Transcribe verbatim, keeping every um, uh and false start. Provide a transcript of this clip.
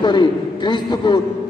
କରି ଖ୍ରୀଷ୍ଟକୁ।